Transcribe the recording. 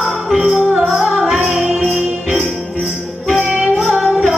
Mưa ngày quê hương.